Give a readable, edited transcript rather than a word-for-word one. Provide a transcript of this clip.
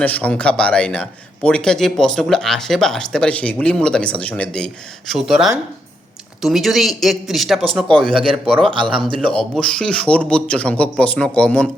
সংখ্যা বাড়াই না। পরীক্ষায় যে প্রশ্নগুলো আসে বা আসতে পারে সেগুলিই মূলত আমি সাজেশনে দিই। সুতরাং তুমি যদি 31টা প্রশ্ন ক বিভাগের পড়ো, আলহামদুলিল্লাহ অবশ্যই সর্বোচ্চ সংখ্যক প্রশ্ন কমন।